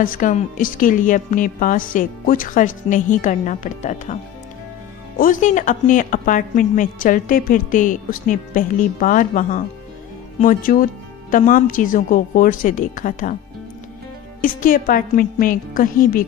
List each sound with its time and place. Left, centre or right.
0.0 s a woman's voice: left
14.4 s a woman's voice: left